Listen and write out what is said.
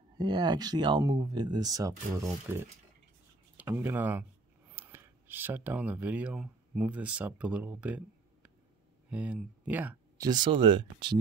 Yeah, actually, I'll move this up a little bit. I'm gonna shut down the video, move this up a little bit, and yeah, just so the